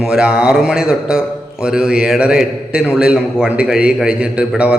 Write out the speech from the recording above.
ഒരു 6 മണി തൊട്ട് ഒരു 7:30 8-നുള്ളിൽ നമുക്ക് വണ്ടി കഴുകി കഴിഞ്ഞിട്ട് ഇവിടെ.